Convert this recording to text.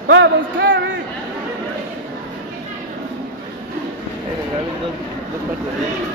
¡Vamos, Kevin! Grabé dos partes.